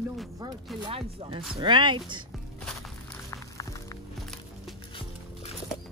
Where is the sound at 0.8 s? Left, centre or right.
Centre.